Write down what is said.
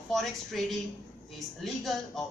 Forex trading is legal or